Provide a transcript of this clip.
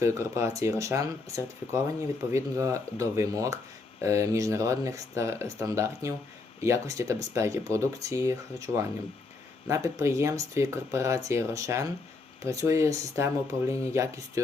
Корпорації «Рошен» сертифіковані відповідно до вимог міжнародних стандартів якості та безпеки продукції харчування. На підприємстві корпорації «Рошен» працює система управління якістю.